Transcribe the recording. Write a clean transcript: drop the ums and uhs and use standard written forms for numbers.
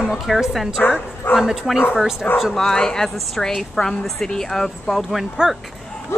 Animal Care Center on the 21st of July as a stray from the city of Baldwin Park.